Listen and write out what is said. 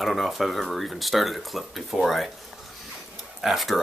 I don't know if I've ever even started a clip after